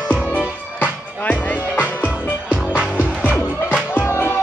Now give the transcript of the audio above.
Nej.